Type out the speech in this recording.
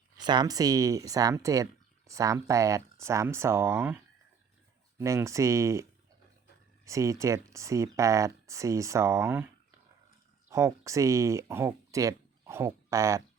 34 37 38 32 14 47 48 42 64 67 68